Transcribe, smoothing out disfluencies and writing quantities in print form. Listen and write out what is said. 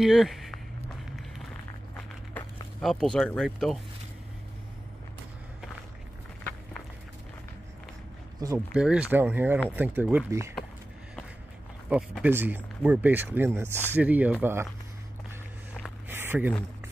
Here. Apples aren't ripe though. There's no berries down here. I don't think there would be. Busy. We're basically in the city of friggin'